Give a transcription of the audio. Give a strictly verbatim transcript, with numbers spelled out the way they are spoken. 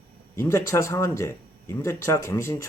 임대차 상한제, 임대차 갱신.